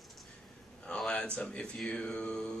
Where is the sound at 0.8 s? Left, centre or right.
Left.